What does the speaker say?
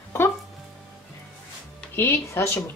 Tako. I sad ćemo